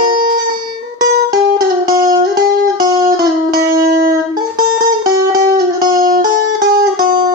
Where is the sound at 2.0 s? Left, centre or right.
Right.